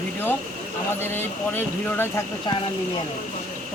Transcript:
Video. আমাদের এই পরের ভিডিওটাই থাকবে চায়না লিলিয়ানের।